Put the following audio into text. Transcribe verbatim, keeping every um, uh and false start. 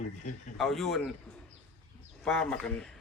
เอาอยุ่น ป้ามากัน